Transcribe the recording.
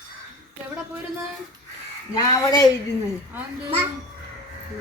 എവിടെ പോയിരുന്ന്? ഞാൻ അവിടെ ഇരുന്ന്. അതെന്ത്?